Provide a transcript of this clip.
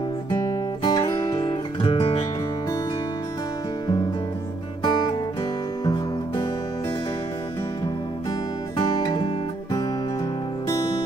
(no speech)